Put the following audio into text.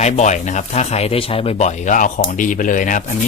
บ่อยนะครับ ถ้าใครได้ใช้บ่อยๆ ก็เอาของดีไปเลยนะครับ อันนี้